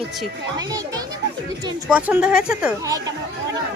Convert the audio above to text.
নিচ্ছি। মানে এটাই নেবো কিন্তু চেঞ্জ। পছন্দ হয়েছে তো? হ্যাঁ, এটা আমার অনেক।